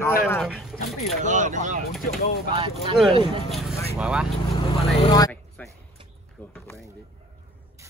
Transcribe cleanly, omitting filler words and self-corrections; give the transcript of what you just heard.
Trăm tỷ là 4 triệu đô, 3 triệu đô. Quá quá. Bạn này. Xoay. Rồi, anh đi.